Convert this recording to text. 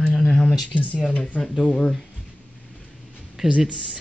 I don't know how much you can see out of my front door because it's